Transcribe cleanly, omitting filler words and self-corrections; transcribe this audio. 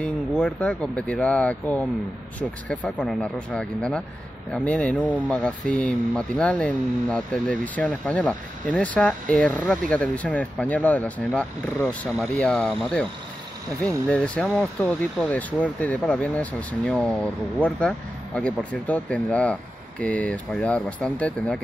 Huerta competirá con su ex jefa, con Ana Rosa Quintana, también en un magazine matinal en la televisión española, en esa errática televisión española de la señora Rosa María Mateo. En fin, le deseamos todo tipo de suerte y de parabienes al señor Huerta, al que por cierto tendrá que espabilar bastante, tendrá que